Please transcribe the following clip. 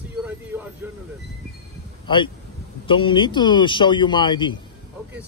See your ID, you are journalist. I don't need to show you my ID. Okay.